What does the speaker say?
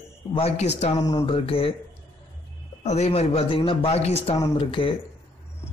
பாக்கியஸ்தானம்னு ஒன்று இருக்குது. அதே மாதிரி பார்த்தீங்கன்னா பாக்கியஸ்தானம் இருக்குது.